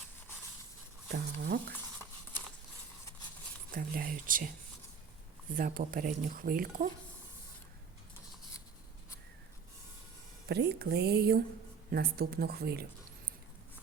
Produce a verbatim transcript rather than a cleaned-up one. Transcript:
Так, вставляючи за попередню хвильку, приклею наступну хвилю.